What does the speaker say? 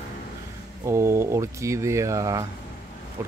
O orquídea.